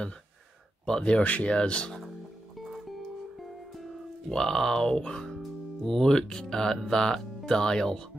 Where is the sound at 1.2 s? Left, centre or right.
Left.